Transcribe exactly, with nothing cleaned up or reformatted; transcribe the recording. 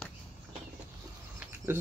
This